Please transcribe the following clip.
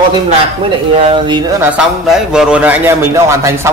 Cho thêm lạc với lại gì nữa là xong. Đấy, vừa rồi là anh em mình đã hoàn thành xong.